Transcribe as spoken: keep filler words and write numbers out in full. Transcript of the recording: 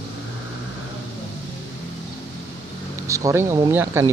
Scoring umumnya akan.